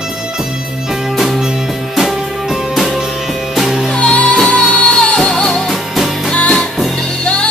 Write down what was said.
Oh, I love.